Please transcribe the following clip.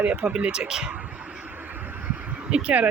Yapabilecek. İki araç.